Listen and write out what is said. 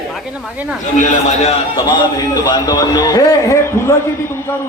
जमलेल्या माझ्या तमाम हिंदू बांधवांनो, हे फुलं जी मी तुमच्यावर.